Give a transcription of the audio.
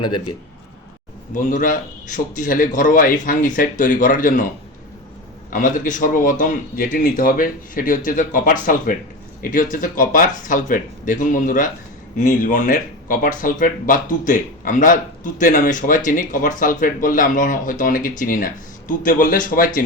আপনাদেরকে। বন্ধুরা, শক্তিশালী ঘরোয়া এই ফাঙ্গিসাইড তৈরি করার জন্য আমাদেরকে সর্বপ্রথম যেটি নিতে হবে সেটি হচ্ছে যে কপার সালফেট। এটি হচ্ছে যে কপার সালফেট। দেখুন বন্ধুরা, নীল বর্ণের কপার সালফেট বা তুতে, আমরা তুতে নামে সবাই চিনি। কপার সালফেট বললে আমরা হয়তো অনেকে চিনি না, তুতে বললে সবাই চিনি।